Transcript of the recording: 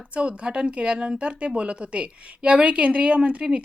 उद्घाटन केल्यानंतर ते बोलत होते. यावेळी केंद्रीय मंत्री.